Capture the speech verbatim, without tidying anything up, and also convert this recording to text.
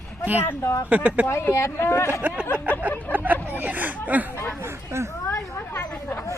พยานดอกมาบอยแอนเลย